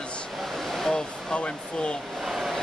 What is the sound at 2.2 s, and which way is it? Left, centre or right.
Vehicle, centre.